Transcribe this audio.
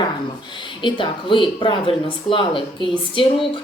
І так, ви правильно склали кисті рук.